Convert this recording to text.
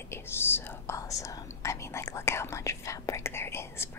It is so awesome. I mean, like, look how much fabric there is for